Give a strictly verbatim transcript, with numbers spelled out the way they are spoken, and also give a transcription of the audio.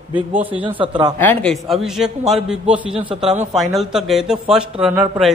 Big boss season सत्रह। And guys Abhishek Kumar Bigg Boss season सत्रह में final तक गए थे, फर्स्ट रनर पर रहे।